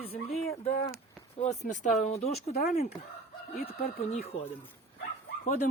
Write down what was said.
Землі, да. Ось ми ставимо дошку, да, Алінка? І тепер по ній ходимо. Ходимо.